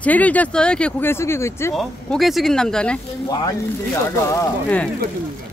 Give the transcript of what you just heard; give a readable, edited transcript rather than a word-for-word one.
죄를 졌어요? 걔 고개 숙이고 있지? 어? 고개 숙인 남자네. 왕인데 야가. 네.